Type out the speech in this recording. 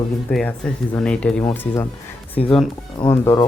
কিন্তু আছে season 8-এর remote season ধরো।